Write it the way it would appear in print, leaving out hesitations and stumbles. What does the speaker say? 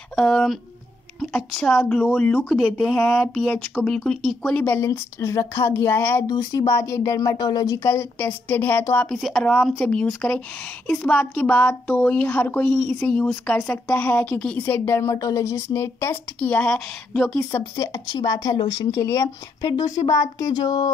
अच्छा glow look देते हैं। पीएच को बिल्कुल इक्वली बैलेंस्ड रखा गया है। दूसरी बात, ये डर्माटोलॉजिकल टेस्टेड है, तो आप इसे आराम से भी यूज़ करें। इस बात के बाद तो ये हर कोई ही इसे यूज़ कर सकता है, क्योंकि इसे डर्माटोलॉजिस्ट ने टेस्ट किया है, जो कि सबसे अच्छी बात है लोशन के लिए। फिर दूसरी बात के जो